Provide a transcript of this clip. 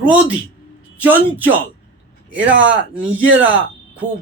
ক্রোধী, চঞ্চল, এরা নিজেরা খুব।